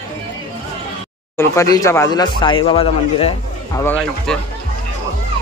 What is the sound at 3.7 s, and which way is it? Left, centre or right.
Speech, centre.